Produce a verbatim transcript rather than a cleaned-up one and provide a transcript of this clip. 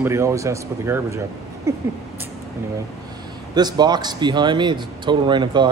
Somebody always has to put the garbage up. Anyway, this box behind me, it's a total random thought.